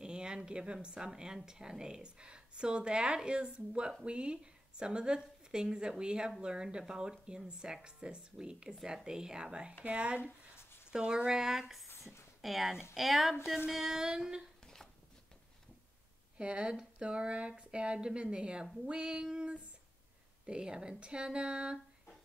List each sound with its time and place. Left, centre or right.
0.0 s a sound: centre
0.8 s a woman's voice: centre
10.9 s a woman's voice: centre
16.3 s a woman's voice: right